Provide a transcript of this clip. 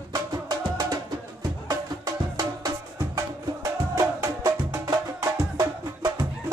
(no speech)